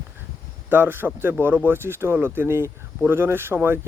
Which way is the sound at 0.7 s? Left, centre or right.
Right.